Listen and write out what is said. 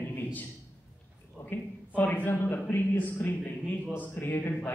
Image. Okay. For example, the previous screen, the image was created by